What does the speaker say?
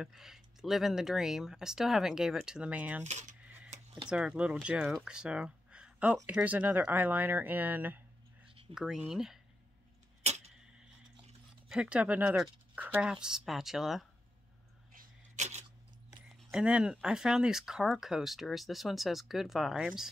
Living the dream. I still haven't gave it to the man. It's our little joke, so. Oh, here's another eyeliner in green. Picked up another craft spatula. And then I found these car coasters. This one says good vibes.